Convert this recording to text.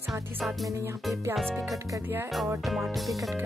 साथ ही साथ मैंने यहाँ पे प्याज भी कट कर दिया है और टमाटर भी कट कर।